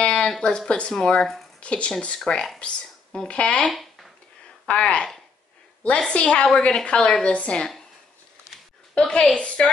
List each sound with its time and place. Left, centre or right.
0.0 s a sound: left
0.4 s a woman's voice: centre
1.6 s a woman's voice: left
3.7 s a sound: centre
4.6 s a woman's voice: left
6.1 s a woman's voice: left
8.9 s a woman's voice: left